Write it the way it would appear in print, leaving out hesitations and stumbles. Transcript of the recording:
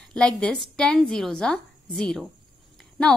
Like this, 10 zeros are 0. Now